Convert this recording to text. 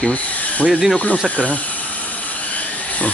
وهي الدنيا كلها مسكرة. ها.